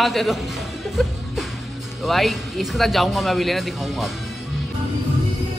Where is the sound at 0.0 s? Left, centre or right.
Centre.